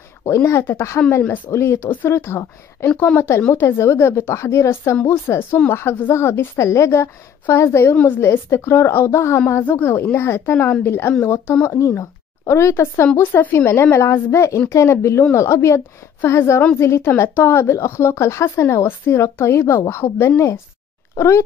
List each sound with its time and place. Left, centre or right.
0.2 s speech: left
9.6 s a woman's voice: left
11.2 s a woman's voice: left